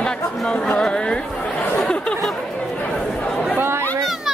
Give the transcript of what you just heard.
Back tomorrow. Bye.